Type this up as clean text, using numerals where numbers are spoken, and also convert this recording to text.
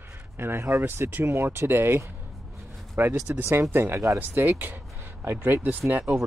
And I harvested two more today, but I just did the same thing. I got a stake, I draped this net over